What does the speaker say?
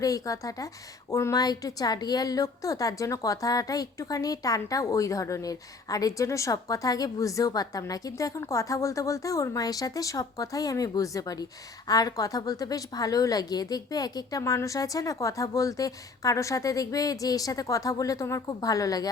এই কথাটা। ওর মা একটু চাটগিয়ার লোক তো, তার জন্য কথাটা একটুখানি টানটা ওই ধরনের। আর এর জন্য সব কথা আগে বুঝতেও পারতাম না, কিন্তু এখন কথা বলতে বলতে ওর মায়ের সাথে সব কথাই আমি বুঝতে পারি। আর কথা বলতে বেশ ভালোও লাগে। দেখবে এক একটা মানুষ আছে না, কথা বলতে কারোর সাথে দেখবে যে এর সাথে কথা বললে তোমার খুব ভালো লাগে।